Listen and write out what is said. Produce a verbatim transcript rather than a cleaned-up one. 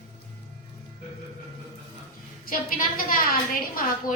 చెప్పినాను కదా ఆల్రెడీ మా కోడి.